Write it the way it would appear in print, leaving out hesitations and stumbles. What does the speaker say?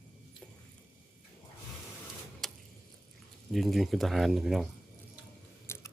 ยืนกินคือทหารนี่พี่น้อง